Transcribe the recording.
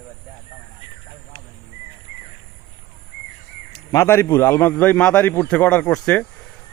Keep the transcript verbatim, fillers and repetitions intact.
মাদারীপুর, আলমাস ভাই মাদারীপুর থেকে অর্ডার করছে।